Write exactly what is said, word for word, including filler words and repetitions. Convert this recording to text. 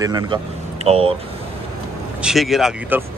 लेलैंड का, और छः गियर आगे की तरफ।